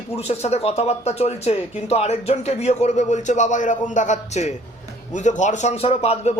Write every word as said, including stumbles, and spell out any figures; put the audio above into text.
পুরুষের সাথে কথাবার্তা চলছে, কিন্তু আরেকজনকে বিয়ে করবে বলছে বাবা, এরকম দেখাচ্ছে, বুঝতে ঘর সংসারও পাতবে।